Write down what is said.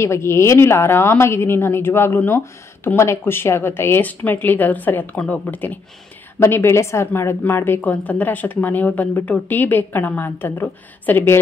ಇವಾಗ ಏನಿಲ್ಲ, ಆರಾಮಾಗಿದ್ದೀನಿ ನಾನು. ನಿಜವಾಗ್ಲೂ ತುಂಬಾ ಖುಷಿ ಆಗುತ್ತೆ. ಎಷ್ಟು ಮೆಟ್ಲಿದಾದ್ರೂ ಸರಿ ಹತ್ಕೊಂಡು ಹೋಗ್ಬಿಡ್ತೀನಿ. ಬನ್ನಿ, ಬೇಳೆ ಸಾರು ಮಾಡಬೇಕು ಅಂತಂದರೆ ಅಷ್ಟೊತ್ತಿಗೆ ಮನೆಯವ್ರು ಬಂದುಬಿಟ್ಟು ಟೀ ಬೇಕು ಕಣಮ್ಮ ಅಂತಂದರು. ಸರಿ, ಬೇಳೆ.